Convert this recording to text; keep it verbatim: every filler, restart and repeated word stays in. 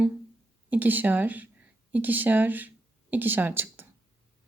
İkişer, ikişer, ikişer çıktım.